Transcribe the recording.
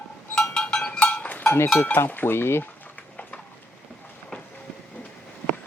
อันนี้คือคลังปุ๋ย